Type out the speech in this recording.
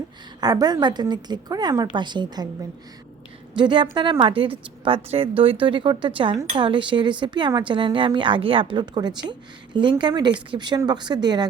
আর bell বাটনে click করে আমার পাশেই থাকবেন। যদি আপনারা মাটির পাত্রে দই তৈরি করতে চান তাহলে সেই রেসিপি আমার চ্যানেলে আমি আগে আপলোড করেছি, লিঙ্ক আমি ডেসক্রিপশন বক্সে দিয়ে রাখব।